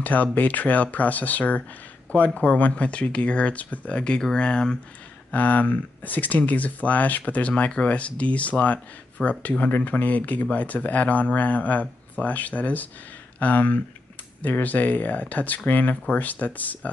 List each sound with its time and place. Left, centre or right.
0.0 s speech: left
4.2 s speech: centre
5.3 s speech: left